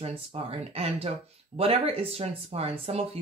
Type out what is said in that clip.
Transpiring, and whatever is transpiring, some of you.